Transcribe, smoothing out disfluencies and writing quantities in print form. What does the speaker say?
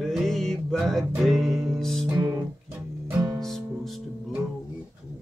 Day by day, smoke is supposed to blow.